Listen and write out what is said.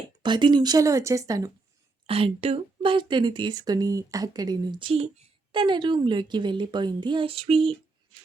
10 నిమిషాల్లో వచ్చేస్తాను అంటూ భర్తని తీసుకుని అక్కడి నుంచి తన రూమ్లోకి వెళ్ళిపోయింది అశ్వి.